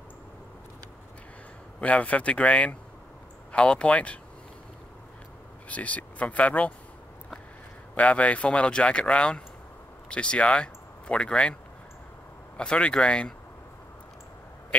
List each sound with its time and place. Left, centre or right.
1.8 s speech: left
5.7 s speech: left
7.9 s speech: left
12.5 s speech: centre